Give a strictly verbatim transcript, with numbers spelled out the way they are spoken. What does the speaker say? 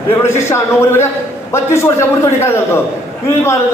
एकोणीसशे शहाण्णव मध्ये म्हणजे बत्तीस वर्षापूर्वी थोडी काय झालं? तुम्ही.